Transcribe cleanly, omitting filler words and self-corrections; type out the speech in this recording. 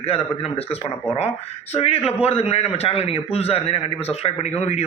அதை பற்றி நம்ம டிஸ்கஸ் பண்ண போகிறோம். ஸோ வீடியோக்குள்ள போகிறதுக்கு முன்னாடி நம்ம சேனல் நீங்கள் புதுசாக இருந்தீங்கன்னா கண்டிப்பாக சப்ஸ்கிரைப் பண்ணிக்கோங்க. வீடியோ.